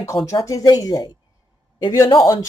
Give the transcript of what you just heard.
Contract is easy. If you're not on